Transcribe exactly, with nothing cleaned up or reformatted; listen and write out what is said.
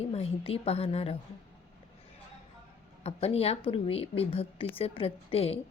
माहिती पाहणार आहोत. आपण यापूर्वी विभक्तीचे प्रत्यय.